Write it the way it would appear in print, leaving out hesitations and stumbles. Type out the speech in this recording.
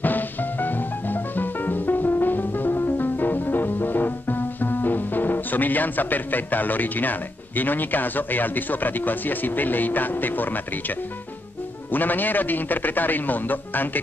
Somiglianza perfetta all'originale, in ogni caso è al di sopra di qualsiasi velleità deformatrice. Una maniera di interpretare il mondo anche.